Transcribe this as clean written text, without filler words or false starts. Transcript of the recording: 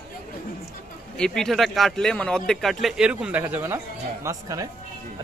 এই পিঠাটা কাটলে, মানে অর্ধেক কাটলে এরকম দেখা যাবে না মাঝখানে?